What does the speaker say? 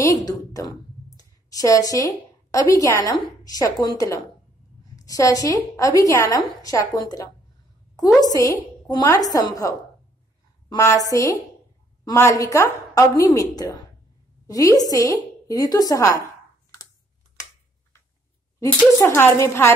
मेघदूतम। श से अभिज्ञानम शकुंतलम, श से अभिज्ञानम शाकुंतलम। कु से कुमार संभव। मा से मालविका अग्निमित्र। री से ऋतुसंहार। ऋतुसंहार में भारत।